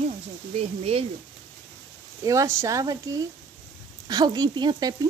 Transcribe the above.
Gente, vermelho. Eu achava que alguém tinha até pintado.